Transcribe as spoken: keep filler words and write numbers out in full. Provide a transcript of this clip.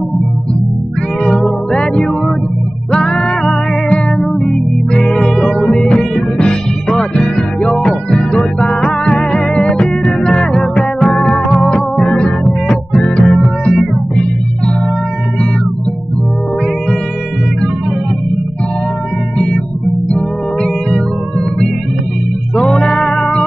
That you would fly and leave me lonely, but your goodbye didn't last that long. So now.